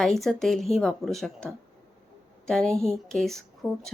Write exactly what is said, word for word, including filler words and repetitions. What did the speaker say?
राईचं तेलही वापरू शकता, त्यानेही केस खूप छान.